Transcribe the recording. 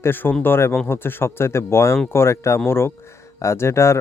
সুন্দর এবং হচ্ছে সবচাইতে ভয়ঙ্কর একটা মোরগ, যেটার।